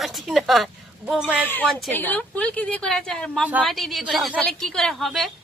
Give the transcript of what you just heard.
মাটি নয়, বৌমায়ের পঞ্চে। এগুলো ফুলকি দিয়ে করেছে আর মা মাটি দিয়ে করেছে, তাহলে কি করে হবে?